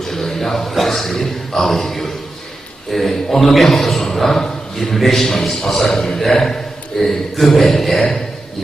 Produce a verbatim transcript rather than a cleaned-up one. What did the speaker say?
Hocalarıyla haftaya sizleri davet ediyorum. Ee, ondan bir hafta sonra yirmi beş Mayıs Pazar günü de e, Göbel'de.